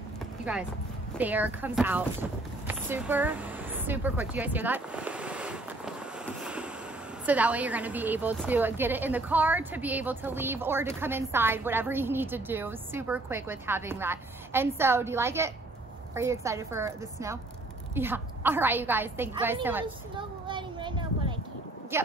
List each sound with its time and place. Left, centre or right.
1.1 s speech: centre
2.7 s a sound: centre
7.2 s a woman's voice: centre